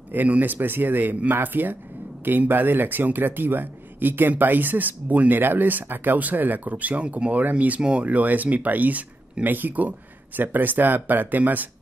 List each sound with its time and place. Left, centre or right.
0.1 s speech: right